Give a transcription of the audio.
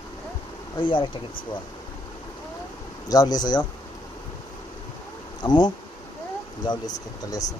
ওই আরেকটা কেক ছোয়া। যাও লেসো যাও আম্মু, যাও লেস কেকটা লেসো।